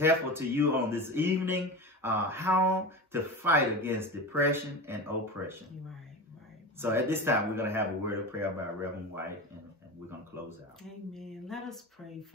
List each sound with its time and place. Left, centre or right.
0.0 s speech: centre
6.8 s speech: centre
11.1 s a sound: centre